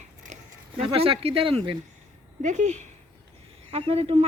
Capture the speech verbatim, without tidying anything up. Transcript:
আবার শাক কি দিয়ে রানবেন? দেখি আপনার একটু।